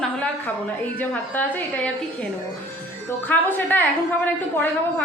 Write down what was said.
না হলে আর খাবো না। এই যে ভাতটা আছে এটাই আর কি খেয়ে নেবো। তো খাবো সেটা এখন খাবো না, একটু পরে খাবো।